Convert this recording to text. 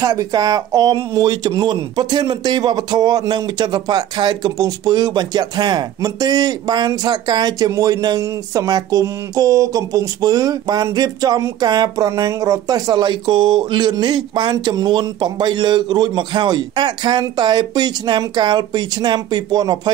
ថវិកាអមមួយចំនួន។ ប្រធានមន្ទីរវប្បធម៌និងវិចិត្រសិល្បៈខេត្តកំពង់ស្ពឺបញ្ជាក់ថា មន្ទីរបានសហការជាមួយនឹងសមាគមគោកំពង់ស្ពឺ បានរៀបចំការប្រណាំងរទេះសាលីគោលឿននេះបានចំនួន8លើករួចមកហើយ។ អាក់ខានតែ2ឆ្នាំកាលពីឆ្នាំ2020។